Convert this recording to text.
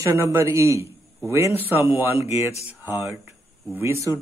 Question number E. When someone gets hurt, we should